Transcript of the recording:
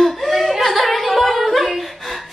Ya, tapi ini banyak.